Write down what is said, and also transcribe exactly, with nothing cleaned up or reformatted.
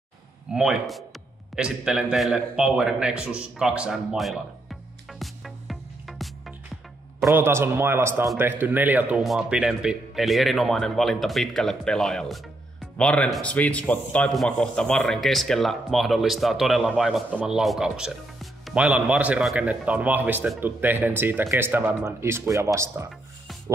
Moi! Esittelen teille Power Nexus kaksi N mailan. Pro-tason mailasta on tehty neljä tuumaa pidempi, eli erinomainen valinta pitkälle pelaajalle. Varren sweet spot taipumakohta varren keskellä mahdollistaa todella vaivattoman laukauksen. Mailan varsirakennetta on vahvistettu tehden siitä kestävämmän iskuja vastaan.